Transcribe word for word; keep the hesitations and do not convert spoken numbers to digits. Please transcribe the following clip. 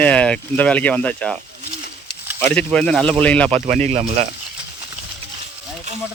இந்த வேலைக்கே வந்தாச்சா? படிச்சுட்டு போயிருந்தா நல்ல பிள்ளைங்களா பார்த்து பண்ணிக்கலாம்ல. நான் எப்போ மட்டும்.